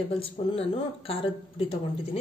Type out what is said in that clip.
Table spoon ನಾನು ಖಾರದ ಪುಡಿ ತೊಗೊಂಡಿದ್ದೀನಿ.